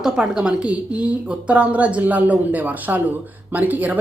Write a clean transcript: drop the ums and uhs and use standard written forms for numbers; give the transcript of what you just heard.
పాటుగా మనకి ఈ ఉత్తరాంధ్ర జిల్లాల్లో ఉండే వర్షాలు మనకి 20